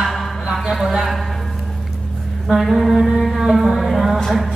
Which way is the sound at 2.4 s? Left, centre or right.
Centre.